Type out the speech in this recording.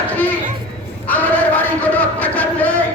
আমাদের বাড়ি কোনো অত্যাচার নেই।